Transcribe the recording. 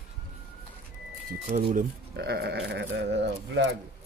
You call them? Vlog.